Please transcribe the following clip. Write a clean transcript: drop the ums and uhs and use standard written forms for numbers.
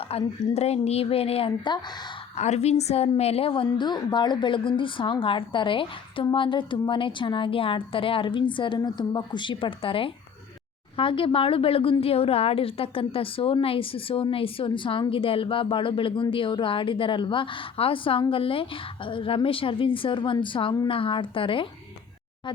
ಅಂದರೆ ನೀವೇನೇ ಅಂತ ಅರವಿಂದ್ ಸರ್ ಮೇಲೆ ಒಂದು ಬಾಳು ಬೆಳಗುಂದಿ ಸಾಂಗ್ ಹಾಡ್ತಾರೆ. ತುಂಬ ಅಂದರೆ ತುಂಬಾ ಚೆನ್ನಾಗಿ ಹಾಡ್ತಾರೆ. ಅರವಿಂದ್ ಸರ್ನು ತುಂಬ ಖುಷಿ ಪಡ್ತಾರೆ. ಹಾಗೆ ಬಾಳು ಬೆಳಗುಂದಿ ಅವರು ಹಾಡಿರ್ತಕ್ಕಂಥ so nice so nice ಒಂದು ಸಾಂಗ್ ಇದೆ ಅಲ್ವಾ, ಬಾಳು ಬೆಳಗುಂದಿ ಅವರು ಹಾಡಿದಾರಲ್ವ, ಆ ಸಾಂಗಲ್ಲೇ ರಮೇಶ್ ಅರವಿಂದ್ ಸರ್ ಒಂದು ಸಾಂಗ್ನ ಹಾಡ್ತಾರೆ.